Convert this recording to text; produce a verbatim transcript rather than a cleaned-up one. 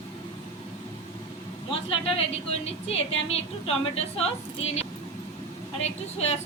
মশলাটা রেডি করে নিচ্ছি। এতে আমি একটু টমেটো সস দিয়ে নিই আর একটু সয়া।